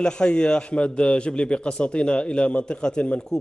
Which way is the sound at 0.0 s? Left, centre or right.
Left.